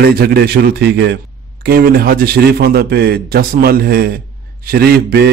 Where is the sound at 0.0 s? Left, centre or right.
Right.